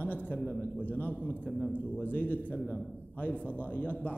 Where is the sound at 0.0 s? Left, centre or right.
Left.